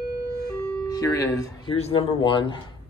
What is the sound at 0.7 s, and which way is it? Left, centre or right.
Speech, centre.